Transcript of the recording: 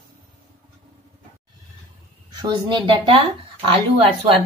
সজনের ডাঁটা, আলু আর সয়াবিন।